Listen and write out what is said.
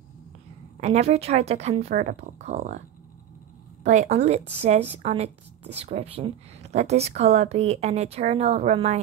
I never tried the convertible cola, but it says on its description, let this cola be an eternal reminder.